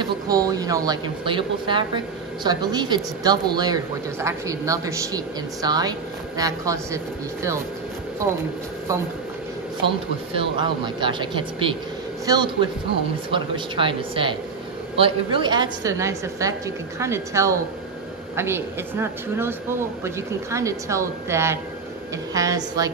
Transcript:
Typical, you know, like inflatable fabric. So I believe it's double layered where there's actually another sheet inside that causes it to be filled. Foamed with fill. Oh my gosh, I can't speak. Filled with foam is what I was trying to say. But it really adds to a nice effect. You can kind of tell, I mean, it's not too noticeable, but you can kind of tell that it has like